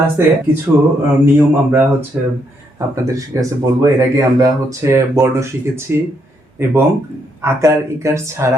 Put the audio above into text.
ক্লাসে কিছু নিয়ম আমরা হচ্ছে আপনাদের কাছে বলবো। এর আগে আমরা হচ্ছে বর্ণ শিখেছি এবং আকার ইকার ছাড়া।